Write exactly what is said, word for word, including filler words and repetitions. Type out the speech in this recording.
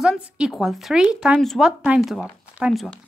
Equal three times what times what times what.